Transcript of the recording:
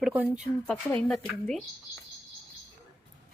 ఇప్పుడు కొంచెం తక్కువ అయిందట్టుంది.